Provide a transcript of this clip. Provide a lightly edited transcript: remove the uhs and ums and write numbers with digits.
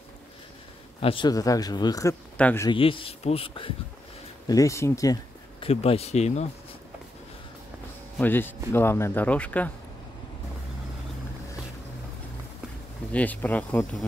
Отсюда также выход. Также есть спуск лесенки к бассейну. Вот здесь главная дорожка. Здесь проход в